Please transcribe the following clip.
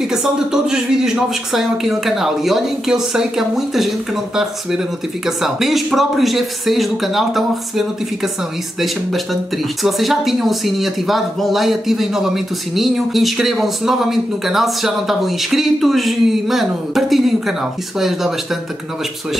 De todos os vídeos novos que saiam aqui no canal. E olhem que eu sei que há muita gente que não está a receber a notificação. Nem os próprios FCs do canal estão a receber a notificação. Isso deixa-me bastante triste. Se vocês já tinham o sininho ativado, vão lá e ativem novamente o sininho. Inscrevam-se novamente no canal se já não estavam inscritos e, mano, partilhem o canal. Isso vai ajudar bastante a que novas pessoas